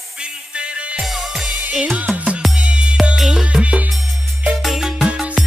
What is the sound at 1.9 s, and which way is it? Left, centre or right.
Music, right.